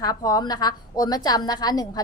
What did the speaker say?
พร้อมนะคะ โอนมาจำนะคะ